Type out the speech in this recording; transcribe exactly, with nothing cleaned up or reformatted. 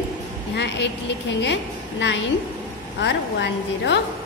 यहाँ एट लिखेंगे, नाइन और वन जीरो।